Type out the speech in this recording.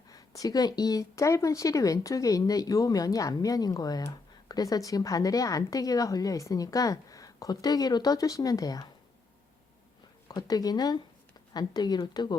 지금 이 짧은 실이 왼쪽에 있는 요 면이 앞면인 거예요. 그래서 지금 바늘에 안뜨기가 걸려 있으니까 겉뜨기로 떠주시면 돼요. 겉뜨기는 안뜨기로 뜨고.